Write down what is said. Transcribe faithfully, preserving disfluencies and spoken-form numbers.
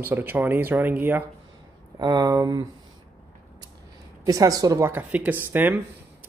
Sort of Chinese running gear. Um, this has sort of like a thicker stem.